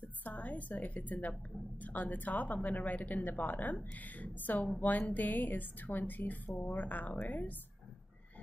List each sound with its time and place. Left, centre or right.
0.2 s a woman's voice: left